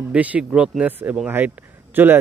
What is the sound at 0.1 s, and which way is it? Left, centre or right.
Speech, right.